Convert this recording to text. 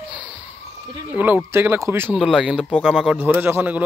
এগুলো উঠতে গেলে খুবই সুন্দর লাগে, কিন্তু পোকামাকড় ধরে যখন এগুলো।